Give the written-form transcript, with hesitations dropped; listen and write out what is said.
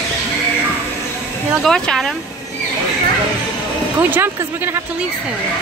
Mila, go watch Adam. Go jump, because we're gonna have to leave soon.